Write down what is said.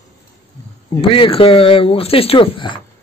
بيك وقتاش توفى؟